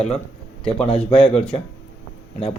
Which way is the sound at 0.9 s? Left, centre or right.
Centre.